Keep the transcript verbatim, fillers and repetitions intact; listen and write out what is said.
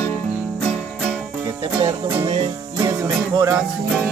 Que te perdone y es mejor así.